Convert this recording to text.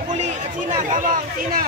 Kuli, China, kamang, China.